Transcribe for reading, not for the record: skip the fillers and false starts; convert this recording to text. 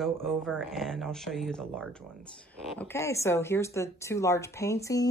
Go over and I'll show you the large ones. Okay, so here's the two large paintings.